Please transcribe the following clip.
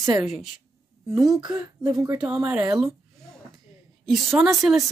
Sério, gente. Nunca levou um cartão amarelo. E só na seleção.